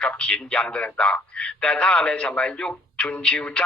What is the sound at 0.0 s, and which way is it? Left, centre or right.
A man's voice, left.